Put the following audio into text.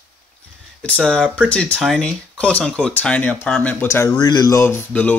It's a pretty tiny, quote unquote tiny apartment, but I really love the